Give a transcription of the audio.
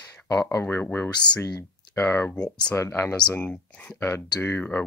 We'll see what Amazon do.